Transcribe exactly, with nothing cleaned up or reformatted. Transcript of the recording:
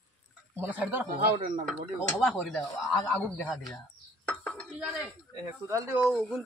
মনে সাইড ধর হবা করে দাও, আগুক দেখা দিলা। কোদাল দি ও ওগুন।